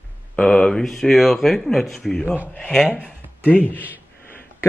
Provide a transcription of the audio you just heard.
Wie ich sehe, regnet's wieder. Heftig.